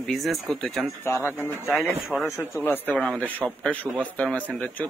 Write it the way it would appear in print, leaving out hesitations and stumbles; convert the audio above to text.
Business করতে চান তারা কিন্তু চাইলে সরাসরি চলে আসতে পারেন আমাদের শপটা সুভাষ সেন্টার।